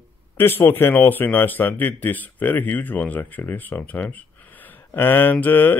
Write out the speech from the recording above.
This volcano also in Iceland did this, very huge ones actually sometimes. And